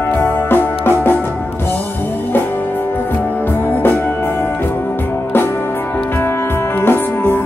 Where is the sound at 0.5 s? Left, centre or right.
Left.